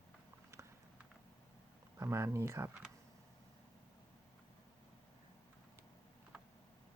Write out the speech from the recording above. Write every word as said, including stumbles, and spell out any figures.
ประมาณนี้ครับ